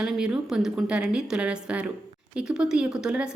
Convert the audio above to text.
మీరు పొందుకుంటారండి తులరాశి వారు. ఇకపోతే ఈ యొక్క తులరాశి.